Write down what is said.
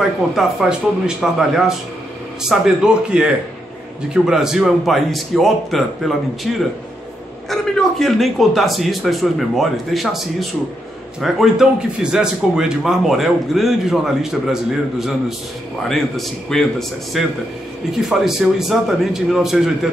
Vai contar, faz todo um estardalhaço, sabedor que é de que o Brasil é um país que opta pela mentira, era melhor que ele nem contasse isso nas suas memórias, deixasse isso, né? Ou então que fizesse como Edmar Morel, o grande jornalista brasileiro dos anos 40, 50, 60, e que faleceu exatamente em 1980.